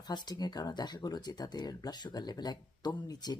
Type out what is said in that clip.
Fasting এর কারণে দেখা গেলো যে তাদের blood sugar level একদম নিচে।